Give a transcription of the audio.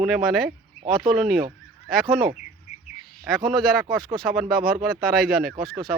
গুণে মানে অতুলনীয়। এখনও যারা কসকো সাবান ব্যবহার করে তারাই জানে কসকো সাবান।